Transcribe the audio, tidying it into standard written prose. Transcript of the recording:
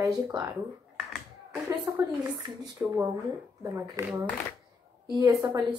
Bege claro. Comprei essa colinha de cílios que eu amo, da Macrilan. E essa paleta.